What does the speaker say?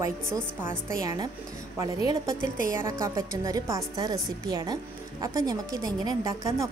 White sauce പാസ്തയാണ്. വളരെ എളുപ്പത്തിൽ തയ്യാറാക്കാൻ പറ്റുന്ന ഒരു പാസ്ത റെസിപ്പിയാണ്. അപ്പം നമുക്കിതെങ്ങനെ ഉണ്ടാക്കാൻ നോക്കാം.